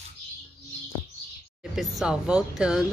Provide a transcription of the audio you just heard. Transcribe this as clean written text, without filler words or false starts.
Pessoal, voltando.